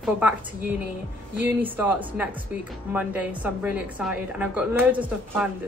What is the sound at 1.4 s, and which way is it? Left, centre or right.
A woman's voice, centre.